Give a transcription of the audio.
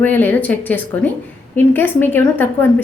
లేదో చెక్ చేసుకొని, in case మీకు ఏమైనా తక్కువ అనిపిస్తే.